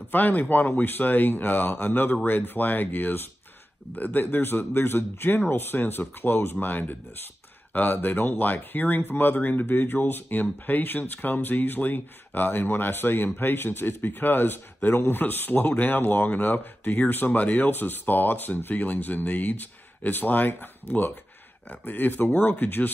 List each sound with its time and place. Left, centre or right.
0.1 s speech: left